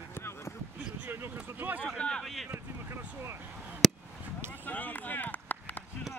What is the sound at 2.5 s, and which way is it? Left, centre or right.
Speech, right.